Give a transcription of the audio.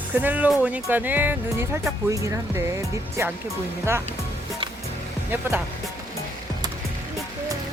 그늘로 오니까는 눈이 살짝 보이긴 한데 밉지 않게 보입니다. 예쁘다. 눈이 보여요?